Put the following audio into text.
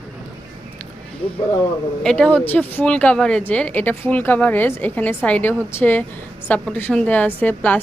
এটা হচ্ছে ফুল কাভারেজের, এটা ফুল কাভারেজ। এখানে সাইডে হচ্ছে সাপোর্টেশন দেওয়া আছে, প্লাস।